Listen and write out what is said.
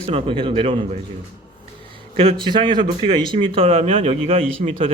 X만큼 계속 내려오는 거예요, 지금. 그래서 지상에서 높이가 20m라면 여기가 20m.